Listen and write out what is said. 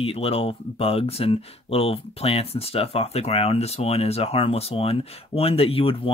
Eat little bugs and little plants and stuff off the ground. This one is a harmless one, one that you would